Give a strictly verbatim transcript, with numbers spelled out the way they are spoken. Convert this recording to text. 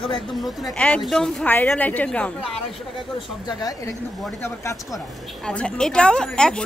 একদম নতুন একটা একদম ভাইরাল একটা গাউন, আড়াইশো টাকা করে সব জায়গায়। এটা কিন্তু বডিতে আবার কাজ করা। আচ্ছা, এটাও।